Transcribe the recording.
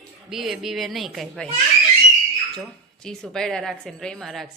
બીવે બીવે નહીં કાંઈ ભાઈ. જો ચીસુ પાડ્યા રાખશે ને રહીમાં રાખશે.